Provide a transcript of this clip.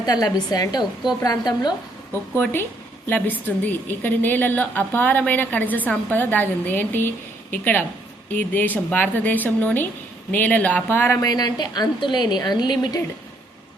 లభిస్తాయి. అంటే ఒక్కో ప్రాంతంలో ఒక్కోటి లభిస్తుంది. ఇక్కడి నేలల్లో అపారమైన ఖనిజ సంపద దాగింది. ఏంటి? ఇక్కడ ఈ దేశం భారతదేశంలోని నేలల్లో అపారమైన అంటే అంతులేని, అన్లిమిటెడ్.